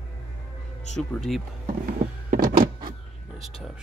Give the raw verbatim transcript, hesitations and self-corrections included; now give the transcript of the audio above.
Super deep. Nice top.